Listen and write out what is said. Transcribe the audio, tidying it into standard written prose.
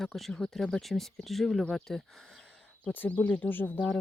Також його треба чимось підживлювати. По цибулі дуже вдарив.